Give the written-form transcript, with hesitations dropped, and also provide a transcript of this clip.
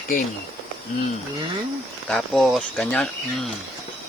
King. Tapos, ganyan.